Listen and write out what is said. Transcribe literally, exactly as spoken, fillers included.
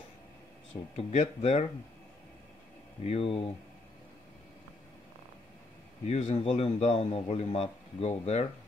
So to get there, you using volume down or volume up, go there.